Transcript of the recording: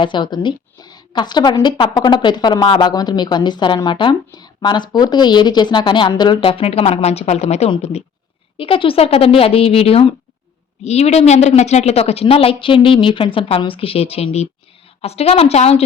అవుతుంది. కష్టపడండి, తప్పకుండా ప్రతిఫలం ఆ భగవంతుడు మీకు అందిస్తారనమాట. మనస్ఫూర్తిగా ఏది చేసినా కానీ అందులో డెఫినెట్గా మనకు మంచి ఫలితం అయితే ఉంటుంది. ఇక చూసారు కదండి అది ఈ వీడియో. ఈ వీడియో మీ అందరికి నచ్చినట్లయితే ఒక చిన్న లైక్ చేయండి, మీ ఫ్రెండ్స్ అండ్ ఫ్యామిలీస్కి షేర్ చేయండి. ఫస్ట్గా మన ఛానల్.